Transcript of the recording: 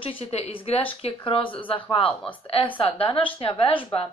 Učit ćete iz greške kroz zahvalnost. E sad, današnja vežba.